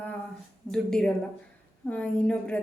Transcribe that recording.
ದುಡ್ಡಿರಲ್ಲ. ಇನ್ನೊಬ್ರ.